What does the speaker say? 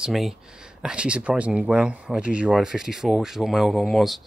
To me, actually surprisingly well. I usually ride a 54, which is what my old one was.